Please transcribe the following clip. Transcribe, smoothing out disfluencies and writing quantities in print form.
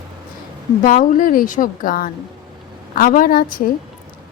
বাউলের এইসব গান। আবার আছে।